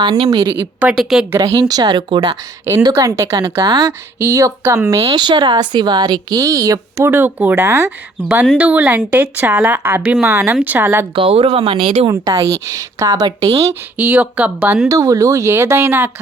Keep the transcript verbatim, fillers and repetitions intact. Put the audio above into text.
మీరు ఇప్పటికే గ్రహించారు కూడా. ఎందుకంటే కనుక ఈ యొక్క మేషరాశి వారికి ఎప్పుడూ కూడా బంధువులంటే చాలా అభిమానం, చాలా గౌరవం అనేది ఉంటాయి. కాబట్టి ఈ యొక్క బంధువులు ఏదైనా.